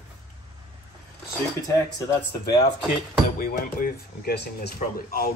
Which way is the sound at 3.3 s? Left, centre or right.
Left.